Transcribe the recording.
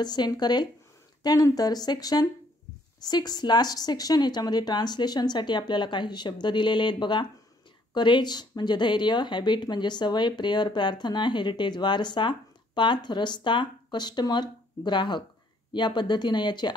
Send करेल. त्यानंतर section 6, last section, याच्यामध्ये ट्रान्सलेशनसाठी आपल्याला काही शब्द दिलेले आहेत बघा. करेज म्हणजे धैर्य, हॅबिट म्हणजे सवय, प्रेयर प्रार्थना, हेरिटेज वारसा, पाथ रस्ता, कस्टमर ग्राहक. या पद्धतीनं याचे.